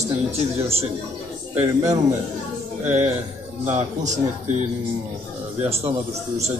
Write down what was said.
Στην ελληνική δικαιοσύνη. Περιμένουμε να ακούσουμε την διαστόματος του.